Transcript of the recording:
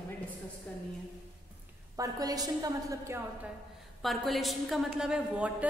हमें डिस्कस करनी है। परकोलेशन का मतलब क्या होता है? परकोलेशन का मतलब है वाटर।